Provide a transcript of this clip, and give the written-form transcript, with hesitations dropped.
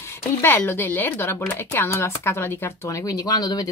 Il bello delle Hairdorable è che hanno la scatola di cartone, quindi quando dovete